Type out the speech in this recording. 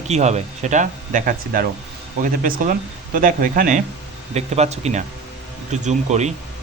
কি হবে সেটা দেখাচ্ছি, দাঁড়ো। ওকেতে প্রেস করলাম। তো দেখো এখানে দেখতে পাচ্ছ কি না, একটু জুম করি।